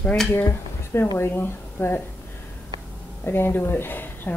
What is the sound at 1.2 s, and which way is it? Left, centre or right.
Speech, left.